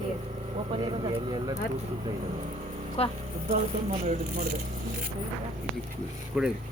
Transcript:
Open ಇರೋದು. ಎಲ್ಲ ತೂತು ಇದೆ. ಇದು ಕೊಡಿ.